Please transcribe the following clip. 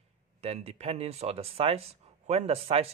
Then depending on the size, when the size